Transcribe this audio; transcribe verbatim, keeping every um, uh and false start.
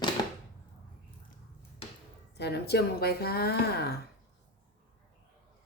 ใส่น้ำเชื่อมลงไปค่ะ